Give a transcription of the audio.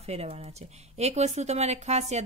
ફેરવવાના છે. એક વસ્તુ તમારે ખાસ યાદ.